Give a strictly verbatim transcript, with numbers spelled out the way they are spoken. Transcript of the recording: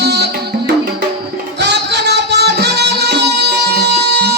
काकणा पाटणाला.